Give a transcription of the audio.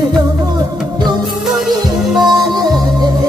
너무 눈물이 많은.